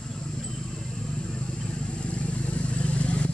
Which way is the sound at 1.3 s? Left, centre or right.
Left.